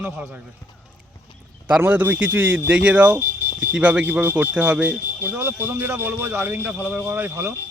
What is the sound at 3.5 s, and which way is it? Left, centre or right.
A man's voice, centre.